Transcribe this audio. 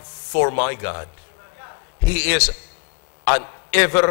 For my God. He is an ever.